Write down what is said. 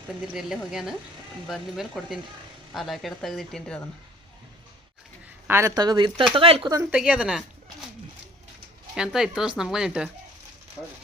ಬಂದಿಲ್ರಿ, ಎಲ್ಲೇ ಹೋಗ್ಯಾನ. ಬಂದ ಮೇಲೆ ಕೊಡ್ತೀನಿ ರೀ. ಆ ಲಾಕೆಟ್ ತೆಗೆದಿಟ್ಟೀನಿ ರೀ ಅದನ್ನು. ಆಲೆ ತೆಗೆದು ಇತ್ತ ತಗೋ, ಇಲ್ಲಿ ಕೂತಂದು ತೆಗಿ ಅದನ್ನ. ಎಂತ ಐತೆ ತೋರ್ಸ್ ನಮ್ಗೊಂದಿಟ್ಟು.